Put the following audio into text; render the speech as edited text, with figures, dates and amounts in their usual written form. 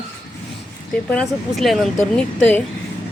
ते पण असं पुसल्यानंतर निघतंय.